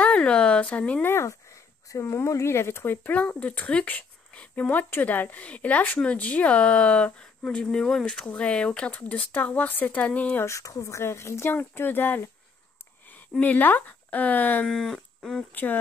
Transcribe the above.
Dalle, ça m'énerve. Parce que Momo, lui, il avait trouvé plein de trucs. Mais moi, que dalle. Et là, je me dis, mais ouais, mais je trouverais aucun truc de Star Wars cette année. Je trouverais rien que dalle. Mais là, donc,